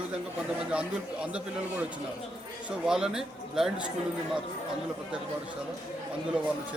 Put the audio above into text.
విధంగా కొంతమంది అంధ పిల్లలు కూడా వచ్చినారు. సో వాళ్ళని బ్లైండ్ స్కూల్ ఉంది మాకు, అందులో ప్రత్యేక పాఠశాల, అందులో వాళ్ళు.